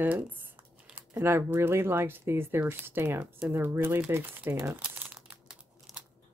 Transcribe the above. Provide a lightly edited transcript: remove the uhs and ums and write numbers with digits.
And I really liked these. They were stamps, and they're really big stamps.